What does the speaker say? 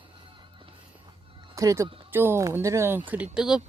그래도 좀 오늘은 그리 뜨겁.